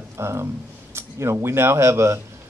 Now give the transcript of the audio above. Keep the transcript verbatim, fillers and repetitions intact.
Um, you know, we now have a.